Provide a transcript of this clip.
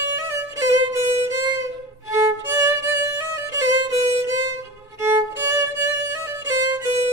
(no speech)